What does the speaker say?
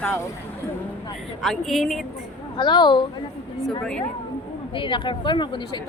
Tao. Ang init. Hello. Sobrang init. Di, naka-perform ako ni siya.